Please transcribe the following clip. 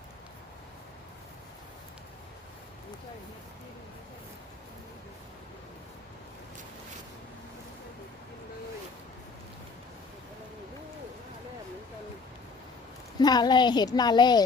ไม่ใช่เห็ดกินไม่ใช่เห็ด กินเลย เห็ดอะไรไม่รู้หน้าแร่เหมือนกัน หน้าแร่เห็ดหน้าแร่